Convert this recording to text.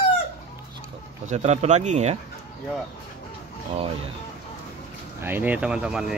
Konsentrat pedaging ya? Iya, Pak. Oh ya. Nah, ini teman-teman.